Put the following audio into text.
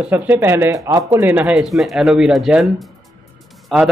सबसे पहले आपको लेना है इसमें aloe vera gel, आधा।